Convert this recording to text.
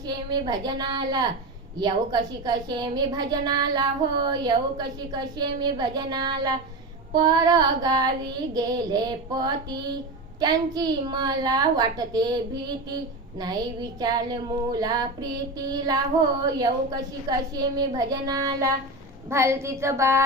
मी भजनाला, येऊ कशी कसे मी भजनाला हो, येऊ कशी कसे मी भजनाला. परगावी गेले पती, त्यांची मला वाटते भीती, नाही विचारले मुला प्रीतीला हो, येऊ कशी कशी मी भजनाला. भलतीच बा.